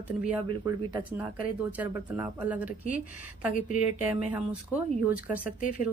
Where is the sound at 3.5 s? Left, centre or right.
Left.